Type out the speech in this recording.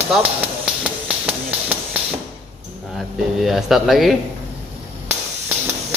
Stop. Mati dia. Start lagi.